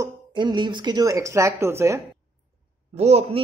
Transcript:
in leaves के जो extract होते हैं वो अपनी